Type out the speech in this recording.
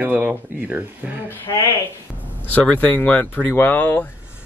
A little eater. Okay. So everything went pretty well.